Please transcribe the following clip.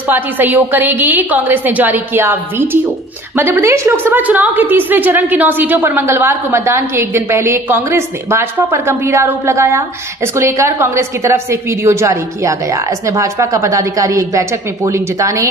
Party सहयोग करेगी, कांग्रेस ने जारी किया वीडियो। मध्य प्रदेश लोकसभा चुनाव के तीसरे चरण की 9 सीटों पर मंगलवार को मतदान के एक दिन पहले कांग्रेस ने भाजपा पर गंभीर आरोप लगाया। इसको लेकर कांग्रेस की तरफ से एक वीडियो जारी किया गया। इसमें भाजपा का पदाधिकारी एक बैठक में पोलिंग जिताने।